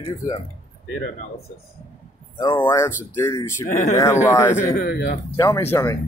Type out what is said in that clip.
You do for them? Data analysis. Oh, I have some data you should be analyzing. Yeah. Tell me something.